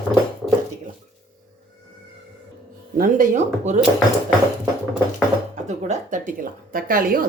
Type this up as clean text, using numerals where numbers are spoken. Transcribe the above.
தட்டிக்கலாம். நண்டையும் ஒரு அது கூட தட்டிக்கலாம். தக்காளியும்.